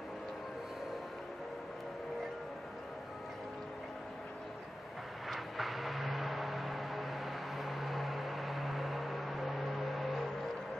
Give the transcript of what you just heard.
(no speech)